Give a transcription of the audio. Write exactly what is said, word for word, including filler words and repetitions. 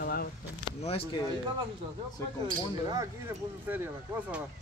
No es que se confunda. Aquí se puso seria la cosa.